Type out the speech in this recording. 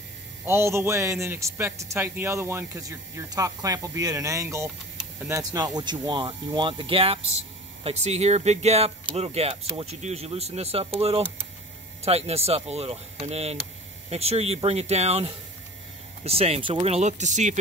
all the way and then expect to tighten the other one, because your top clamp will be at an angle, and that's not what you want. You want the gaps. Like see here, big gap, little gap. So what you do is you loosen this up a little, tighten this up a little, and then make sure you bring it down the same. So we're gonna look to see if